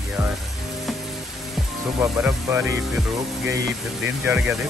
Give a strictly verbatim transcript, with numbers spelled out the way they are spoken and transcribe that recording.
सुबह बर्फबारी, फिर रुक गई, फिर दिन चढ़ गया। देखो।